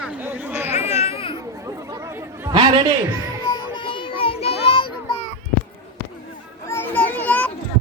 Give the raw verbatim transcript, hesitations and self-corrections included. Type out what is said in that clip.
হ্যাঁ, রেডি।